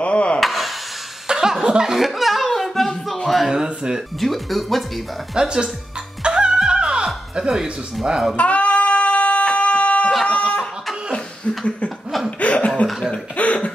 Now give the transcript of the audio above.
That one, that's the one. Yeah, that's it. What's Ava? That's just. I feel like it's just loud. Apologetic.